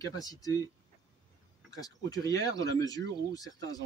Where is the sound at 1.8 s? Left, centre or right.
Centre.